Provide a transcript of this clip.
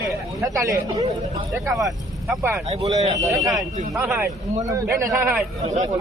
46, 51, 56, 61, 60, 260.